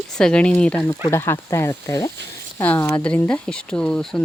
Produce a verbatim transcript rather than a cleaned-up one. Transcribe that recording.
ಸಗಣಿ ನೀರನ್ನು ಕೂಡ ಹಾಕ್ತಾ ಇರ್ತೇವೆ. ಅದರಿಂದ ಇಷ್ಟು ಸುಂದರ.